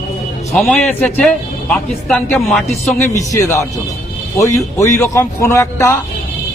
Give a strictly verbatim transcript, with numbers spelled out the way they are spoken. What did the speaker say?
সময় এসেছে পাকিস্তানকে মাটির সঙ্গে মিশিয়ে দেওয়ার জন্য। ওই ওই রকম কোনো একটা।